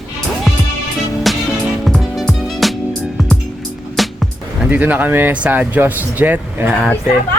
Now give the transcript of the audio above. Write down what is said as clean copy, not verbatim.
Andito na kami sa Josh Jet, ate.